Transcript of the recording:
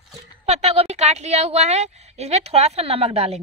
पत्ता गोभी काट लिया हुआ है, इसमें थोड़ा सा नमक डालेंगे।